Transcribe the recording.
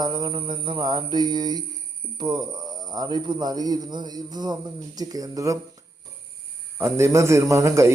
നൽകണമെന്നും RBI ഇപ്പോൾ അറിയിപ്പ് നൽകിയിരുന്നു. ഇത് സംബന്ധിച്ച് കേന്ദ്രം അന്തിമ തീരുമാനം.